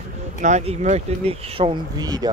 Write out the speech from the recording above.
Nein, ich möchte nicht schon wieder.